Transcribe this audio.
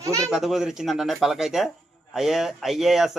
కూతురు పెద్ద కూతురు ఇచ్చిందంటే పలకైతే IAS.